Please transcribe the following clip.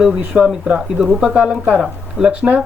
ವಿಶ್ವಾಮಿತ್ರ. ಇದು ರೂಪಕಾಲಂಕಾರ. ಲಕ್ಷಣ.